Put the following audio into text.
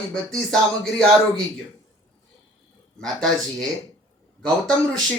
બધી સામગ્રી આરોગી ગયો. માતાજીએ ગૌતમ ઋષિ.